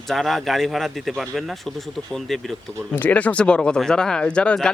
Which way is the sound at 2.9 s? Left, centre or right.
Left.